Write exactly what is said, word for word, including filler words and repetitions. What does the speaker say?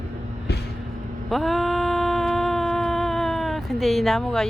와, 근데 이 나무가.